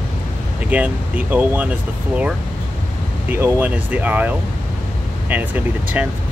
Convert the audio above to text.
Again, the 01 is the floor, the 01 is the aisle, and it's going to be the 10th.